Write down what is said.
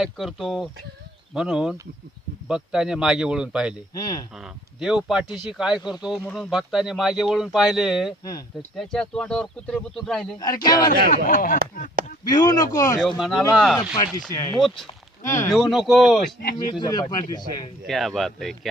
करतो म्हणून भक्ताने मागे वळून पाहिले. देव पाठीशी काय करतो म्हणून भक्ताने मागे वळून पाहिले तर त्याच्या तोंडावर कुत्रे बुतून राहिले. अरे क्या बात है! भिवू नको. देव म्हणाला, मी तुझ्या पाठीशी आहे. मूत, भिवू नकोस, मी तुझ्या पाठीशी आहे. क्या बात है! क्या.